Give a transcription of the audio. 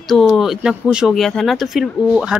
तो इतना खुश हो गया था ना। तो फिर वो हर।